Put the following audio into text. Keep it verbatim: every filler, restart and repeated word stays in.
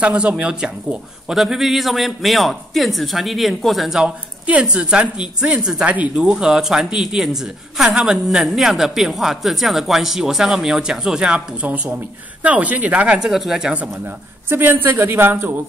上课时候没有讲过，我的 P P T 上面没有电子传递链过程中电子载体、电子载体如何传递电子和它们能量的变化的这样的关系，我上课没有讲，所以我现在要补充说明。那我先给大家看这个图在讲什么呢？这边这个地方就我。